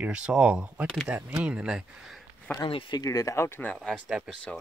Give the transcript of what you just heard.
Your soul. What did that mean? And I finally figured it out in that last episode.